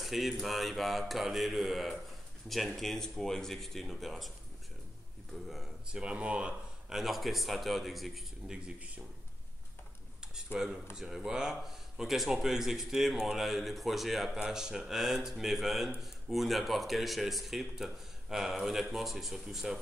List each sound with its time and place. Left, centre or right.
0.0 s speech: centre
5.3 s speech: centre
5.9 s speech: centre
7.0 s speech: centre
8.5 s speech: centre
10.3 s speech: centre